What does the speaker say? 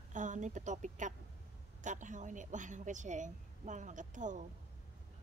នេះបន្ទាប់ពីកាត់ហើយនេះបានមកកញ្ឆែងបានមកកថោ។